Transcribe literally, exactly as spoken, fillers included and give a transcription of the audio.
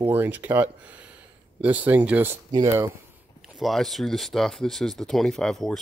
Four inch cut. This thing just, you know, flies through the stuff. This is the twenty-five horse.